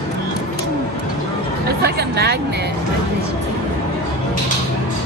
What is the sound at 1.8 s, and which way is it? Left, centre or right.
Chatter, right.